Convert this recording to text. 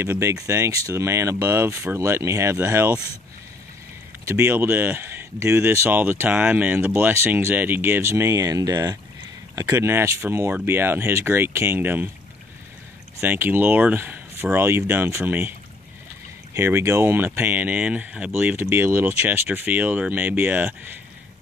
Give a big thanks to the man above for letting me have the health to be able to do this all the time and the blessings that he gives me, and I couldn't ask for more to be out in his great kingdom. Thank you, Lord, for all you've done for me. Here we go. I'm going to pan in. I believe it to be a little Chesterfield or maybe a